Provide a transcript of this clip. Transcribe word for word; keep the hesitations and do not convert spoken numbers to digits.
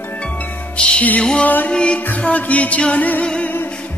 시월이 가기 전에.